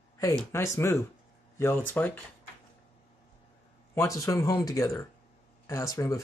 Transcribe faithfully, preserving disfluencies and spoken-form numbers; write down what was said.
Hey, nice move, yelled Spike. Want to swim home together? Asked Rainbow.